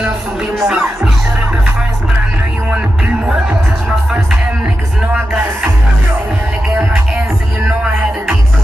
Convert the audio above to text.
From be more. We should've been friends, but I know you wanna be more. Touch my first M, niggas know I gotta see more. Seen that nigga in my ends, so you know I had a detour.